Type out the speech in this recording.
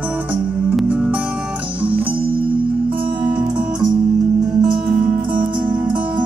(no speech)